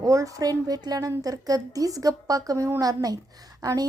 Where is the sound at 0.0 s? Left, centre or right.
Right.